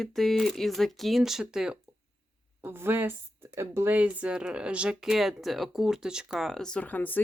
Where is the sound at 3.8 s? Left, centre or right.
Right.